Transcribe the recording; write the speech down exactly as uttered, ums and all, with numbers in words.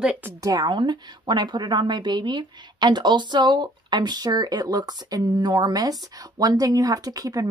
It down when I put it on my baby. And also, I'm sure it looks enormous. One thing you have to keep in